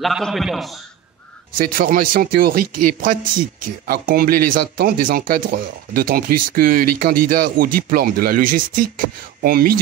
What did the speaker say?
La compétence. Cette formation théorique et pratique a comblé les attentes des encadreurs, d'autant plus que les candidats au diplôme de la logistique ont mis